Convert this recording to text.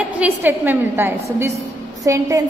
Three state में मिलता है। So this sentence.